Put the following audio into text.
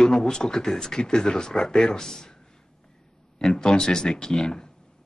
Yo no busco que te desquites de los rateros. Entonces, ¿de quién?